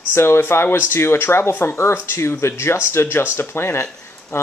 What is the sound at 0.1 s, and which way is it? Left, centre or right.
Speech, left.